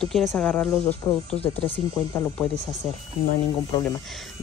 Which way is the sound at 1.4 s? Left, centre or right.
Left.